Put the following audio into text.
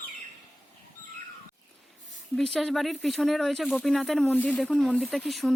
বিশ্বাস বাড়ির পিছনে রয়েছে গোপীনাথের মন্দির। দেখুন মন্দিরটা কি সুন্দর।